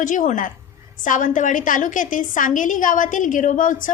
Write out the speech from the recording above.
रोजी होणार. सावंतवाडी तालुक्यातील सांगेली गावातील गिरोबा उत्सव.